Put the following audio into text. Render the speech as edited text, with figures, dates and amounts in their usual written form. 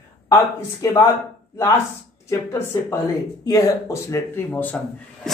अब इसके बाद लास्ट चैप्टर से पहले यह है ऑसिलेटरी मोशन।